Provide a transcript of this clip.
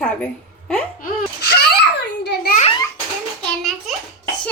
খাবে। হ্যাঁ। হ্যালো বন্ধুরা, তুমি কেমন আছো?